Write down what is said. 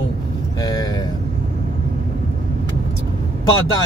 Padaria.